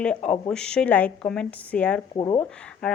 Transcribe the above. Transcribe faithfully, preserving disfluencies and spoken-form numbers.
অবশ্যই like, comment, share করো। আর।